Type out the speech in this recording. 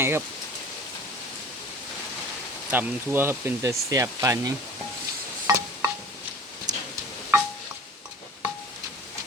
ครับ ตำถั่วครับ เป็นตาแซ่บปานหยัง